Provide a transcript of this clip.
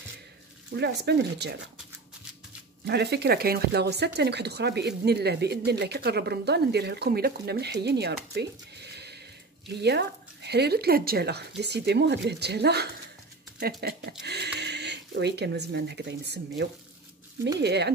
ولا عصبان الهجاله. على فكرة كاين واحد la recette ثاني واحدة أخرى بإذن الله، بإذن الله كي قرب رمضان نديرها لكم الا كنا من الحيين يا ربي. هي حريره الهجاله، décidément هاد الهجاله oui كانوا زمان هكذا نسميو، mais.